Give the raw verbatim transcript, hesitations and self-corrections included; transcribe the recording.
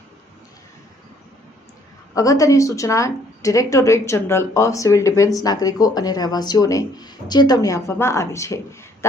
અગત્યની સૂચના. Directorate General of Civil Defence નાગરિકો અને રહેવાસીઓને ચેતવણી આપવામાં આવી છે.